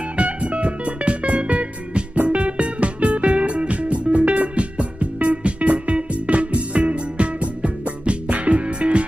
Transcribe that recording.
(no speech)